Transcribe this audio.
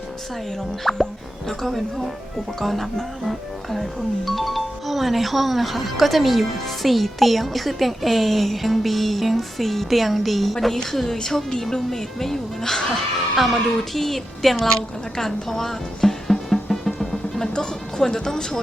ใส่รองเท้า แล้วก็เป็นพวกอุปกรณ์อาบน้ำอะไรพวกนี้ เข้ามาในห้องนะคะ ก็จะมีอยู่ 4 เตียง นี่คือเตียง A เตียง B เตียง C เตียง D วันนี้คือโชคดี roommate ไม่อยู่นะคะเอามาดูที่เตียงเรากันละกัน เพราะว่า มันก็ควรจะต้องโชว์